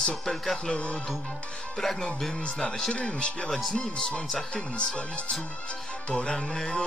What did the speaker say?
Sopelkach lodu. Pragnąłbym znaleźć rym, śpiewać z nim słońca hymn, sławić cud porannego.